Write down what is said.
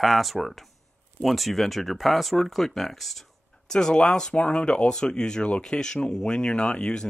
Password. Once you've entered your password, click Next. It says allow SmartHome to also use your location when you're not using